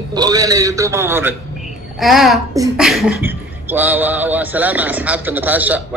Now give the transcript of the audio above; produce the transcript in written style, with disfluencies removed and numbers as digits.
Ogeynay YouTube furay. Ah. Waa salaama asxaabta Natasha.